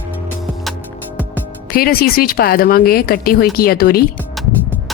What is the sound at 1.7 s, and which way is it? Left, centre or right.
Speech, left.